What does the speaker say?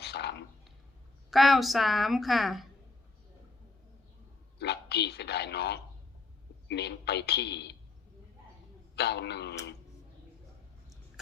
3 93ค่ะ รักพี่เสียดายน้อง เน้นไปที่ 91